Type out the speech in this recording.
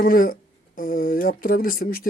Yaptırabilirsem 3